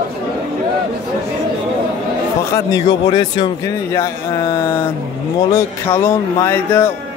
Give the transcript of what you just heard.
Faqat нигоҳ бория съёмка, моли калон, майда.